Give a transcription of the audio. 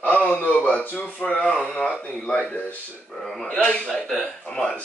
I don't know about you, Fred. I don't know. I think you like that shit, bro. Yeah, you like that. I'm about to.